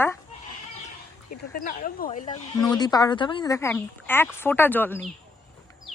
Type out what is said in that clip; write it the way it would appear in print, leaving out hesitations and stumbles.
এটাতে না আরো ভয় লাগবে। নদী পার হতে হবে, কিন্তু দেখো এক ফোঁটা জল নেই।